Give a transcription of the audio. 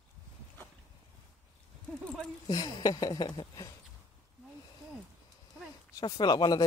Why are you scared? Why are you scared? Come here. I feel like one of them.